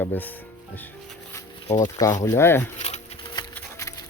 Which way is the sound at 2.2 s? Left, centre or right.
Centre.